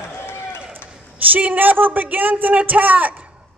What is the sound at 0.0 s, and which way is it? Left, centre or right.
Run, left.